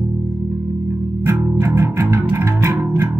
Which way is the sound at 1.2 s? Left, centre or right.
Right.